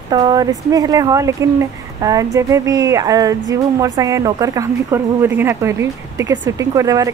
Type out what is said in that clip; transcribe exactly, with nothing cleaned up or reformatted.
ତ ରେଶମି ହେଲେ ହଁ, ଲେକିନ୍ ଯେବେ ବି ଯିବୁ ମୋର୍ ସାଙ୍ଗେ ନୌକର କାମ ବି କରିବୁ ବୋଲିକିନା କହିଲି। ଟିକେ ସୁଟିଂ କରିଦେବାରେ।